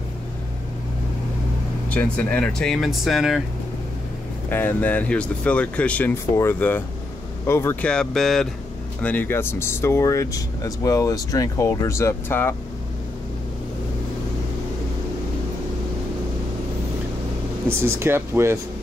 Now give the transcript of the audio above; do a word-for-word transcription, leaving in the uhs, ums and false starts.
Jensen Entertainment Center. And then here's the filler cushion for the overcab bed. And then you've got some storage as well as drink holders up top. This is kept with